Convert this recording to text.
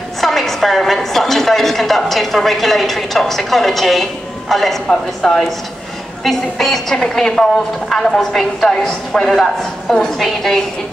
Some experiments, such as those conducted for regulatory toxicology, are less publicised. These typically involved animals being dosed, whether that's force feeding,